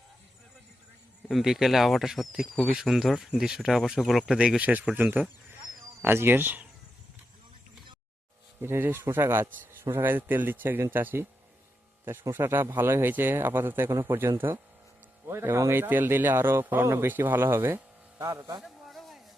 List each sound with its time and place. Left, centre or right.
1.3 s speech: centre
4.3 s speech: centre
4.9 s speech: right
8.6 s speech: right
12.3 s speech: right
17.1 s speech: right
18.2 s speech: right
18.6 s a sound: centre